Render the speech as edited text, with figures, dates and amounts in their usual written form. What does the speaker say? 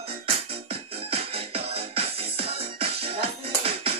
Last.